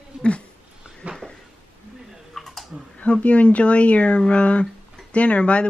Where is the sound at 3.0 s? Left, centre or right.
Left.